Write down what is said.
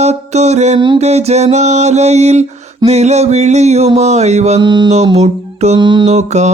ത്തൊരെന്റെ ജനാലയിൽ നിലവിളിയുമായി വന്നു മുട്ടുന്നു.